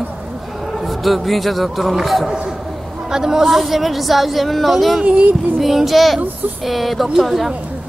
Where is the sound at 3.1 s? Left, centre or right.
Centre.